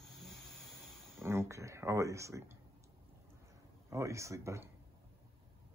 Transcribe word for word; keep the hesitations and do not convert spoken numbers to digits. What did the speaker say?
Okay, I'll let you sleep. I'll let you sleep, bud.